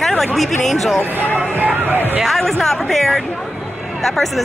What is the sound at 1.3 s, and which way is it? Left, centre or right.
Speech, right.